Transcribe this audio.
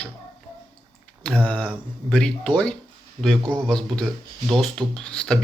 Беріть той, до якого у вас буде доступ стабільний.